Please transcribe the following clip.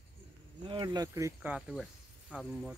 Na लकड़ी काटवे।